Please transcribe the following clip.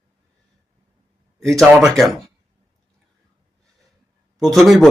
এই চাওয়াটা কেন? প্রথমেই।